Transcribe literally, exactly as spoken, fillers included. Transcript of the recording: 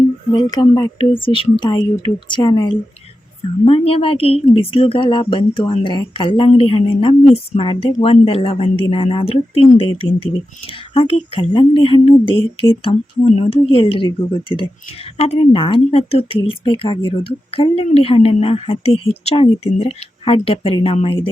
Welcome back to Sushmita YouTube channel. ಸಾಮಾನ್ಯವಾಗಿ ಬಿಸಿಲುಗಾಲ ಬಂತು ಅಂದರೆ ಕಲ್ಲಂಗಡಿ ಹಣ್ಣನ್ನು ಮಿಸ್ ಮಾಡದೆ ಒಂದಲ್ಲ ಒಂದಿನಾದರೂ ತಿಂದೇ ತಿಂತೀವಿ. ಹಾಗೆ ಕಲ್ಲಂಗಡಿ ಹಣ್ಣು ದೇಹಕ್ಕೆ ತಂಪು ಅನ್ನೋದು ಎಲ್ರಿಗೂ ಗೊತ್ತಿದೆ. ಆದರೆ ನಾನಿವತ್ತು ತಿಳಿಸ್ಬೇಕಾಗಿರೋದು, ಕಲ್ಲಂಗಡಿ ಹಣ್ಣನ್ನು ಅತಿ ಹೆಚ್ಚಾಗಿ ತಿಂದರೆ ಅಡ್ಡ ಪರಿಣಾಮ ಇದೆ.